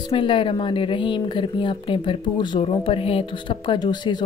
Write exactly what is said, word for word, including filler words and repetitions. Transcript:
बिस्मिल्लाहिर्रहमानिर्रहीम। गर्मियाँ अपने भरपूर ज़ोरों पर हैं तो सबका जूसेस।